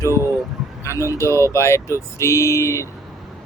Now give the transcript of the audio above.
একটু আনন্দ বা একটু ফ্রি।